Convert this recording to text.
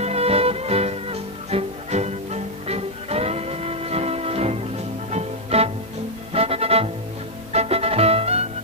(no speech)